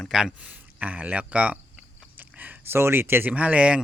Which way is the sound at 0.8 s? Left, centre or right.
Right.